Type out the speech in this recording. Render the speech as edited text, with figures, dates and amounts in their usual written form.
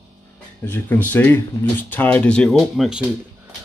As you can see, it just tidies it up, makes it